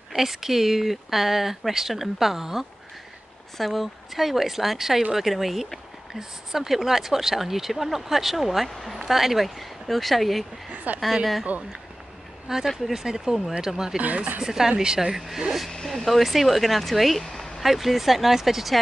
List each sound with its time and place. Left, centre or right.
0.1 s speech: centre
10.7 s a sound: right
12.6 s speech: centre
14.0 s speech: right
14.4 s speech: centre
15.0 s speech: centre